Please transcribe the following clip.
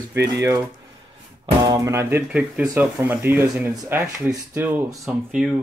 Video. And I did pick this up from Adidas, and it's actually still some few.